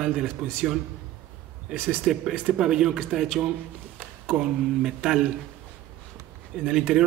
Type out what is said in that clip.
De la exposición es este pabellón que está hecho con metal. En el interior.